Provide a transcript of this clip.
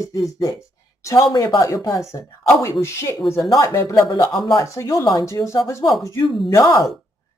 this, this. Tell me about your person. Oh, it was shit. It was a nightmare, blah, blah, blah. I'm like, so you're lying to yourself as well, because you know.